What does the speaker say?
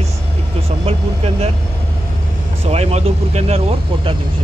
एक तो संबलपुर के अंदर, सवाई माधोपुर के अंदर और कोटा जंक्शन।